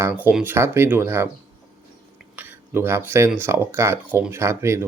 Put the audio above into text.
างคมชัดพี่ดูนะครับ ดูครับเส้นเสาอากาศคมชัดพี่ดู